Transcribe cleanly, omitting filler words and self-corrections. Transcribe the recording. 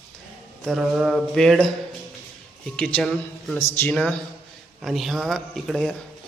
तर बेड, हे kitchen plus जिना आणि हा इकडे.